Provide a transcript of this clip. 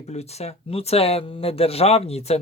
Все. Ну, це не державні, це.